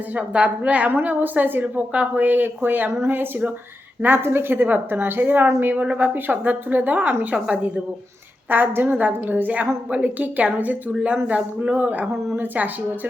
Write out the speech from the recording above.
সব দাঁতগুলো এমনই অবস্থায় ছিল, পোকা হয়ে ক্ষয়ে এমন হয়েছিল, না তুলে খেতে পারতো না। সেই জন্য আমার মেয়ে বললো, বাপি সব দাঁত তুলে দাও, আমি সব বাদিয়ে দেবো। তার জন্য দাঁতগুলো হয়েছে। এখন বলে কি কেন যে তুললাম দাঁতগুলো, এখন মনে হচ্ছে 80 বছর।